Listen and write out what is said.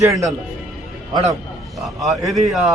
చేయండి అలా ఆడ ఏది.